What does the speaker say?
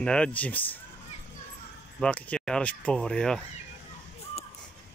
هاد جيمس باقي كيعرش pauvre.